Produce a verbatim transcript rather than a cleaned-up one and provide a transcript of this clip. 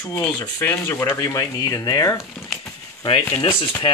Tools or fins or whatever you might need in there, right? And this is